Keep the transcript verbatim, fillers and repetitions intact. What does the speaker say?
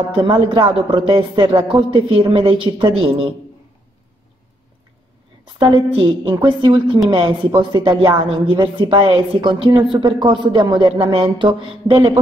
Malgrado proteste e raccolte firme dei cittadini. Stalettì, in questi ultimi mesi Poste Italiane in diversi paesi continua il suo percorso di ammodernamento delle